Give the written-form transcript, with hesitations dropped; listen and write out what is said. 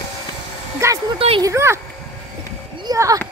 Guys, moto hero. Yeah.